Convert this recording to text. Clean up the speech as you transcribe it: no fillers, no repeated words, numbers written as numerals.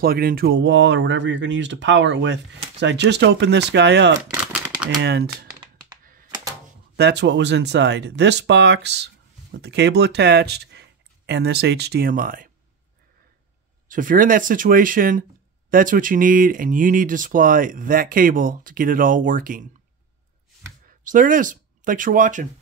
Plug it into a wall or whatever you're going to use to power it with. So I just opened this guy up and that's what was inside. This box with the cable attached and this HDMI. So if you're in that situation, that's what you need, and you need to supply that cable to get it all working. So there it is. Thanks for watching.